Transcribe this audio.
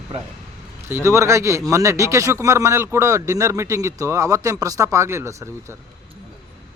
ಅಭಿಪ್ರಾಯ. ಇದುವರೆಗಾಗಿ ಮೊನ್ನೆ ಡಿ.ಕೆ. ಶಿವಕುಮಾರ್ ಮನೇಲಿ ಕೂಡ ಡಿನ್ನರ್ ಮೀಟಿಂಗ್ ಇತ್ತು. ಅವತ್ತೇನು ಪ್ರಸ್ತಾಪ ಆಗಲಿಲ್ಲ ಸರ್ ಈ ವಿಚಾರ?